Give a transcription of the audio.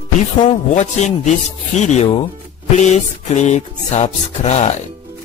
Before watching this video, please click subscribe.